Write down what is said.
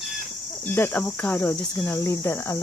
That avocado, just gonna leave that alone.